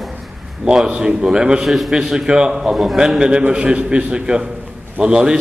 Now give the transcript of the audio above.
Моя син го нямаше списъка, ама мен ме нямаше списъка. Ма нали?